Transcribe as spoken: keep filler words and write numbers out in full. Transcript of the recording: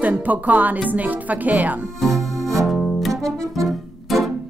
Denn Popcorn ist nicht verkehren.